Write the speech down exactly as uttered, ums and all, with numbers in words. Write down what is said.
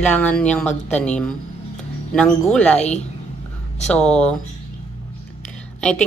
Kailangan niyang magtanim ng gulay. So, I think